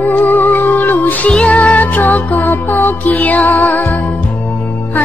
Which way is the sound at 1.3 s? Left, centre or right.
Left.